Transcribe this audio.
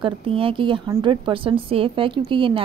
करती हैं कि ये 100% सेफ़ है, क्योंकि ये।